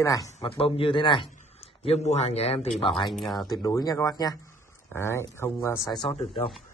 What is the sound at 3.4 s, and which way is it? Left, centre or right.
Speech, centre.